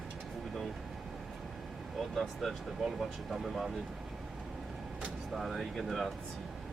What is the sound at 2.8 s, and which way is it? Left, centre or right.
Speech, centre.